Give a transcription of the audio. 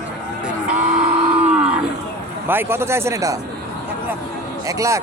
ভাই কত চাইছেন এটা? 1 লাখ।